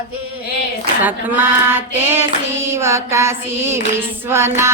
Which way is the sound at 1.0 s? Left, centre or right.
Centre.